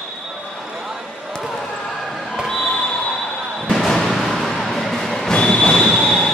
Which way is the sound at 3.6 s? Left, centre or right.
Centre.